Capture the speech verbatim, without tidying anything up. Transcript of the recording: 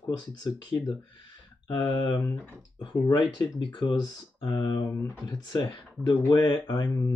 Course, it's a kid um, who write it because, um, let's say, the way I'm.